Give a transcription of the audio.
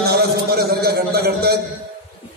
नालासोपाऱ्यासारख्या घटना घडतायत.